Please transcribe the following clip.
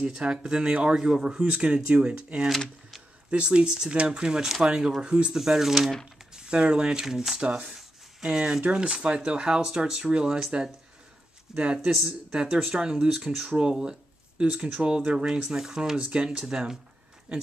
The attack, but then they argue over who's going to do it, and this leads to them pretty much fighting over who's the better Lantern and stuff. And during this fight, though, Hal starts to realize that they're starting to lose control of their rings, and that Karona's getting to them. And